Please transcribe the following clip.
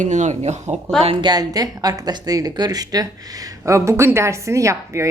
Oyununu oynuyor. Okuldan geldi. Arkadaşlarıyla görüştü. Bugün dersini yapmıyor.